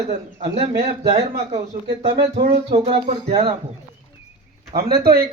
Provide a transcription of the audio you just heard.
અને મેં જાહેરમાં કહું છું કે તમે થોડું છોકરા પર ધ્યાન આપો. અમને તો એક.